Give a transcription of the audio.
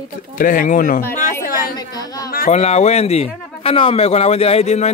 3 en 1. Con la Wendy. Ah, no, hombre, con la Wendy la gente no hay.